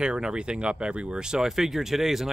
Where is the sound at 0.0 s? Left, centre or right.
Centre.